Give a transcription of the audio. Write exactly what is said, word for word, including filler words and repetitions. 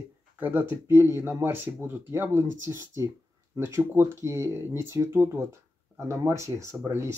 Когда-то пели, и на Марсе будут яблони цвести. На Чукотке не цветут, вот, а на Марсе собрались.